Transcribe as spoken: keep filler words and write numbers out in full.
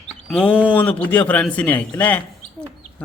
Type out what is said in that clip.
മൂന്ന് പുതിയ ഫ്രണ്ട്സിനെയായി അല്ലേ?